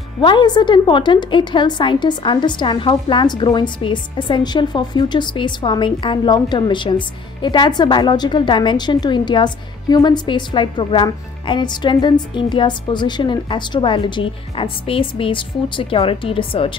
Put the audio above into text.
Why is it important? It helps scientists understand how plants grow in space, essential for future space farming and long-term missions. It adds a biological dimension to India's human spaceflight program, and it strengthens India's position in astrobiology and space-based food security research.